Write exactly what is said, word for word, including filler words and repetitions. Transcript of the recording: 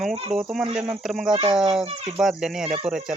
उठलो होतो म्हणल्यानंतर मग आता ती बादल्या न्यायला परत.